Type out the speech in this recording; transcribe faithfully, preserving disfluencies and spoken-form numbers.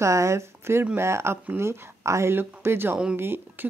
है। फिर मैं अपनी I look पे जाऊंगी।